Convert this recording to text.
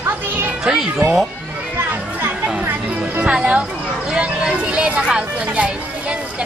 ใช่หรอก ค่ะแล้วเรื่องที่เล่นนะคะส่วนใหญ่ที่เล่นจะ